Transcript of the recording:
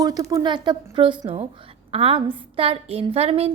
গুরুত্বপূর্ণ একটা প্রশ্ন, আর্মস তার এনভায়রনমেন্ট।